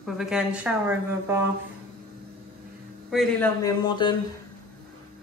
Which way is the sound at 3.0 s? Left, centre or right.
Centre.